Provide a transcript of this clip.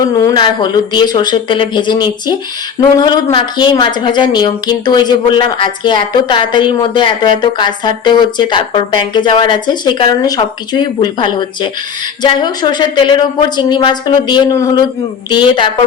নুন আর হলুদ দিয়ে সর্ষের তেলে ভেজে নিচ্ছি। নুন হলুদ মাখিয়েই মাছ ভাজার নিয়ম, কিন্তু ওই যে বললাম আজকে এত তাড়াতাড়ির মধ্যে এত এত কাজ সারতে হচ্ছে, তারপর ব্যাংকে যাওয়ার আছে, সেই কারণে সবকিছুই ভুলভাল হচ্ছে। যাই হোক, সর্ষের তেলের ওপর চিংড়ি মাছগুলো দিয়ে নুন হলুদ দিয়ে তারপর